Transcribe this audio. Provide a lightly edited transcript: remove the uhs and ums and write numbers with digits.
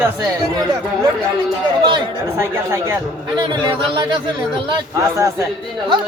আছে। Cycle cycle. Laser light আছে, laser light. আছে আছে।